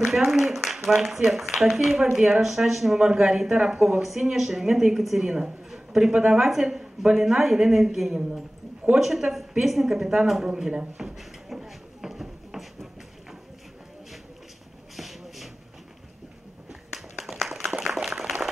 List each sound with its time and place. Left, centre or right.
0.1 s speech: centre
3.8 s speech: centre
10.5 s speech: centre
11.1 s a sound: centre
15.0 s shuffle: centre
16.9 s a sound: centre